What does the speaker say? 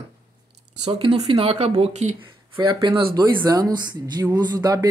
Só que no final acabou que foi apenas 2 anos de uso da